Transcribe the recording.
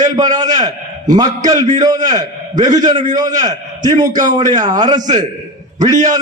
செயல்படாத மக்கள் விரோத வெகுஜன விரோத திமுக உடைய அரசு விடியாத.